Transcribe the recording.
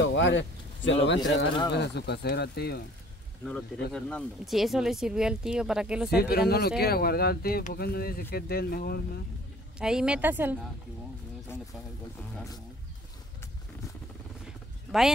Se lo va a entregar después a su casera, tío. No lo tiré, Fernando. Si eso le sirvió al tío, ¿para qué lo está tirando Sí, pero no lo usted? quiere guardar, tío. ¿Por qué no dice que es de él mejor, no? Ahí métaselo. Vaya.